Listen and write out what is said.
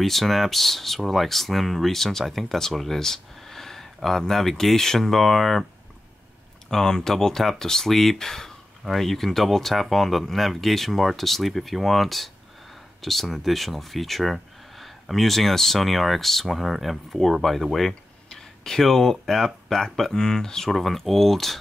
Recent apps, sort of like slim recents, I think that's what it is. Navigation bar, double tap to sleep. All right, you can double tap on the navigation bar to sleep if you want. Just an additional feature. I'm using a Sony RX100 M4, by the way. Kill app back button, sort of an old